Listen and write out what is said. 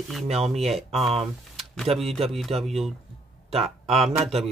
Email me at www. Not.